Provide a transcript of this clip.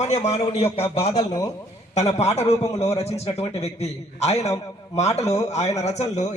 సామాన్య మానవుని యొక్క బాధలను తన పాట రూపంలో రచించినటువంటి వ్యక్తి. ఆయన మాటలు, ఆయన రచనలు.